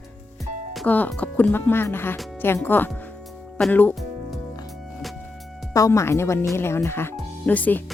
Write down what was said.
ก็ขอบคุณมาก ๆ นะคะ แจงก็ บรรลุ เป้าหมายในวันนี้แล้วนะคะ ดูสิ